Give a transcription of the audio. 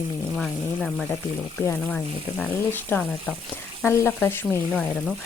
മീൻ വാങ്ങി, നമ്മുടെ പിലോപ്പിയാണ് വാങ്ങിയത്. നല്ല ഇഷ്ടമാണ് കേട്ടോ, നല്ല ഫ്രഷ് മീനുമായിരുന്നു.